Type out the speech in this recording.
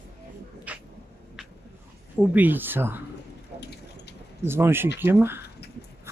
Ubijca z wąsikiem.